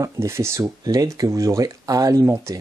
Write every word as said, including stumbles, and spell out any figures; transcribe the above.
des faisceaux L E D que vous aurez à alimenter.